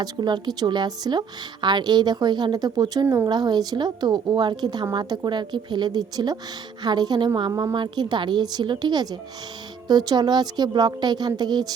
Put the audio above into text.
গাছগুলো আর কি চলে আসছিলো। আর এই দেখো এখানে তো প্রচুর নোংরা হয়েছিল, তো ও আর কি ধামাতে করে আর কি ফেলে দিচ্ছিল। আর এখানে মামা আর কি দাঁড়িয়েছিল, ঠিক আছে। তো চলো আজকে ব্লগটা এখান থেকেই।